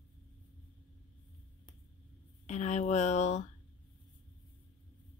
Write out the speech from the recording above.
And I will